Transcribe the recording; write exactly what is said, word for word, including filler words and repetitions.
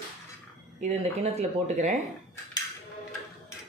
இது இந்த கிண்ணத்தில் போட்டுக்கிறேன்.